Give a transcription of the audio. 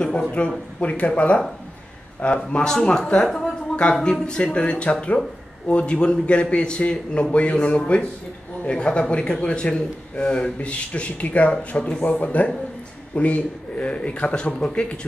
পত্র পরীক্ষার পালা। মাসুম আখতার কাকদ্বীপ সেন্টারের ছাত্র, ও জীবন বিজ্ঞানে পেয়েছে 90-89। খাতা পরীক্ষা করেছেন বিশিষ্ট শিক্ষিকা শতরূপা উপাধ্যায়। উনি এই খাতা সম্পর্কে কিছু।